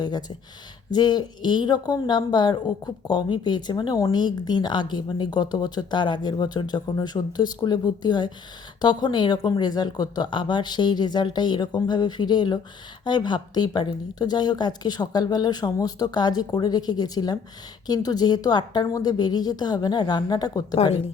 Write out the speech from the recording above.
গেছে যে এই রকম নাম্বার ও খুব কমই পেয়েছে, মানে অনেক দিন আগে, মানে গত বছর তার আগের বছর যখন ও সদ্য স্কুলে ভর্তি হয় তখন এরকম রেজাল্ট করতো, আবার সেই রেজাল্টটাই এরকমভাবে ফিরে এলো, আমি ভাবতেই পারিনি। তো যাই হোক, আজকে সকালবেলার সমস্ত কাজই করে রেখে গেছিলাম, কিন্তু যেহেতু 8টার মধ্যে বেরিয়ে যেতে হবে না, রান্নাটা করতে পারিনি।